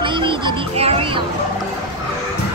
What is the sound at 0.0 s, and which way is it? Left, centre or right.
A child's voice, centre.